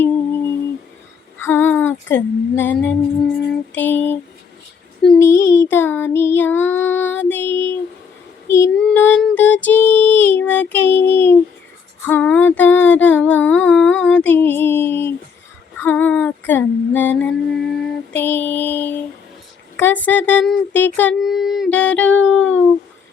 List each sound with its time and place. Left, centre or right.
1.4 s speech: centre
3.8 s a sound: centre
5.0 s child singing: centre
12.0 s a sound: centre
15.8 s mantra: centre
19.7 s speech: centre